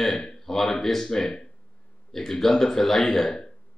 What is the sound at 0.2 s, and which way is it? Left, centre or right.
Speech, centre.